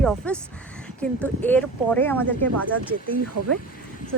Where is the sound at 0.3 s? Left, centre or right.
Centre.